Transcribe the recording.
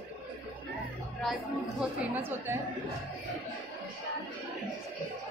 Dry fruit बहुत famous होता है।